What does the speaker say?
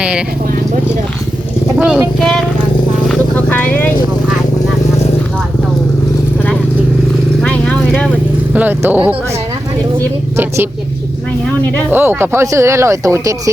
ເດ້. ມີແມງແຄງ ລູກເຂົາຂາຍໄດ້ຢູ່ ເຂົາຂາຍມື້ນັ້ນ 100 โต เท่าใด ไม้เฮาเด้อบัดนี้ 100 โต 70 70 ไม้เฮานี่เด้อ โอ้ ก็พอซื้อได้ 100 โต 70